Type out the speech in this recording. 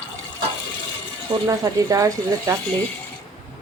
पुरणासाठी डाळ शिजत टाकली.